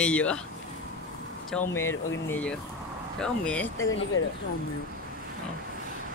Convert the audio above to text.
Ya. Comel duk hari ni je. Comel setara ni Perak. Comel. Oh.